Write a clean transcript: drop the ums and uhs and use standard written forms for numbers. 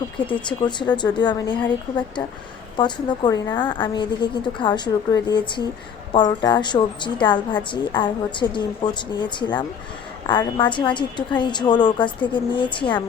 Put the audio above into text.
খুব খেতে ইচ্ছে করছিল, যদিও আমি নেহারি খুব একটা পছন্দ করি না। আমি এদিকে কিন্তু খাওয়া শুরু করে দিয়েছি। পরোটা, সবজি, ডাল ভাজি আর হচ্ছে ডিম পোচ নিয়েছিলাম। আর মাঝে মাঝে একটুখানি ঝোল ওর কাছ থেকে নিয়েছি আমি।